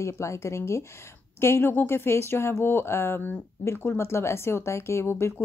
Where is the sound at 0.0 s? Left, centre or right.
Left.